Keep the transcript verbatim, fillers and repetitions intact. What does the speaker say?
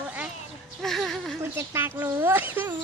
กูจะตักหนู